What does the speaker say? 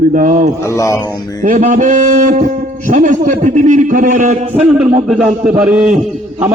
দাও। আল্লাহ। হে মাবুদ, সমস্ত পৃথিবীর খবর এক সেকেন্ডের মধ্যে জানতে পারি।